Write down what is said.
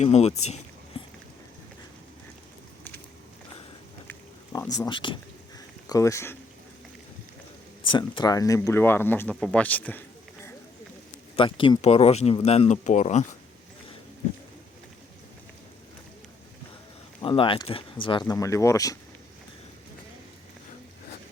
Молодці. От, знову ж таки, коли ж центральний бульвар можна побачити таким порожнім в денну пору. А? А давайте звернемо ліворуч.